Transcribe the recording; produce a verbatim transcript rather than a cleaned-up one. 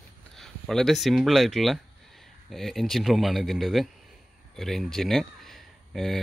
വളരെ സിമ്പിളായിട്ടുള്ള എൻജിൻ റൂമാണ് ഇതിന്റേത്. ഒരു എൻജിന്.